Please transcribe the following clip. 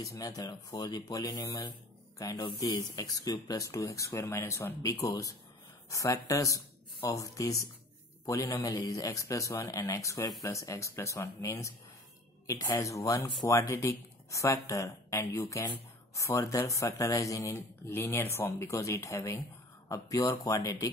This method for the polynomial kind of this x cube plus 2x square minus 1, because factors of this polynomial is x plus 1 and x square plus x plus 1, means it has one quadratic factor and you can further factorize in linear form because it having a pure quadratic.